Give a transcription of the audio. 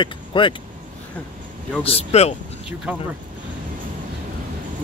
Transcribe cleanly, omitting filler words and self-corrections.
Quick, quick. Yogurt. Spill. Cucumber.